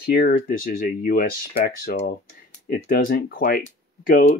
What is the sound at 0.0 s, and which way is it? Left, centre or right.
Speech, left.